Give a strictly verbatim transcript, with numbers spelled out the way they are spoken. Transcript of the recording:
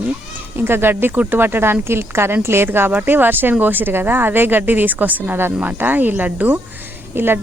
ఇంకా గడ్డి కుట్టు పట్టడానికి కరెంట్ లేదు కాబట్టి వర్షం కోసిరు కదా, అదే గడ్డి తీసుకొస్తున్నాడు అనమాట ఈ లడ్డు. ఈ లడ్డు.